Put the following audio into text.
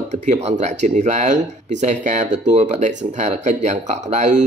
ត្តភាពអន្តរជាតិនេះឡើង ពិសេសការទទួលបដិសណ្ឋារកិច្ចយ៉ាងកក់ក្ដៅ។